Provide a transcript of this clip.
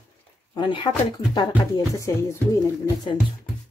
راني حاطه لكم الطريقة ديالها حتى هي زوينة البنات. هانتوما.